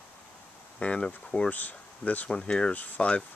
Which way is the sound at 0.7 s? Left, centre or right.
Left.